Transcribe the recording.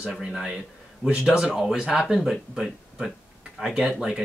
Every night, which doesn't always happen, but I get like a